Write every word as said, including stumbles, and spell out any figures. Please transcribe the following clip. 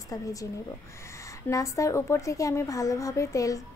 ভেজে নেব। নাস্তার উপর থেকে আমি ভালোভাবে তেল।